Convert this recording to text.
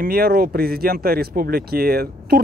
Примеру президента Республики.